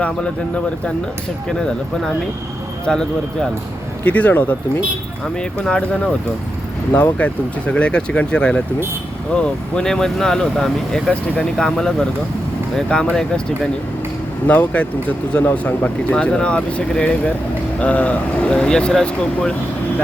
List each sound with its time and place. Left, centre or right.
0.0 s speech: centre
4.0 s speech: left
5.4 s speech: centre
6.9 s speech: left
14.4 s speech: left